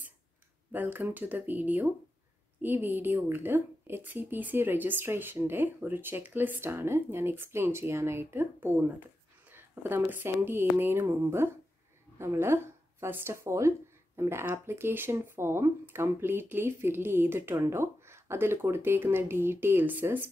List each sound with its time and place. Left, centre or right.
0.7 s a woman's voice: right